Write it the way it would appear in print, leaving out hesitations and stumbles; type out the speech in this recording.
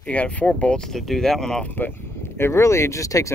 You got 4 bolts to do that one off, but it just takes a